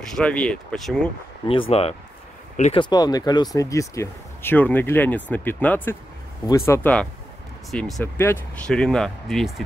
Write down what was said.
Ржавеет. Почему? Не знаю. Легкосплавные колесные диски. Черный глянец на 15. Высота 75, ширина 200.